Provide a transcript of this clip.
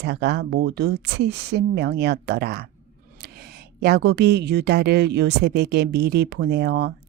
자가 모두 70명이었더라. 야곱이 유다를 요셉에게 미리 보내어